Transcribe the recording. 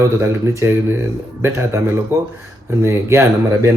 આવ્યો હતો, આગળ નીચે બેઠા હતા અમે લોકો અને ગયા ને અમારા બેન.